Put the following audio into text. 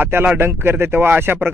त्याला डंक करते तेव्हा अशा प्रकारे.